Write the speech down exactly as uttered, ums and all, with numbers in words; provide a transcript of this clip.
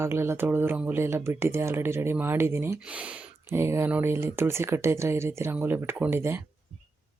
ಬಾಗಿಲೆಲ್ಲ ತೊಳೆದು ರಂಗೋಲಿ ಎಲ್ಲ ಬಿಟ್ಟಿದ್ದೆ, ಆಲ್ರೆಡಿ ರೆಡಿ ಮಾಡಿದ್ದೀನಿ. ಈಗ ನೋಡಿ, ಇಲ್ಲಿ ತುಳಸಿ ಕಟ್ಟೆ ಹತ್ರ ಈ ರೀತಿ ರಂಗೋಲಿ ಬಿಟ್ಕೊಂಡಿದ್ದೆ.